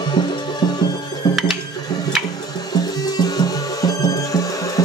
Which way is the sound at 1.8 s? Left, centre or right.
Left.